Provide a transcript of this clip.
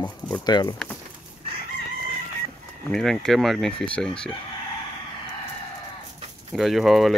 Voltéalo. Miren qué magnificencia. Gallo Java.